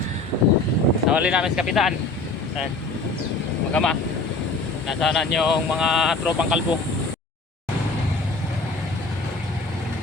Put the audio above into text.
Nahuli namin si Kapitan. Ayan. Magama. Nasaan yung mga tropang kalbo?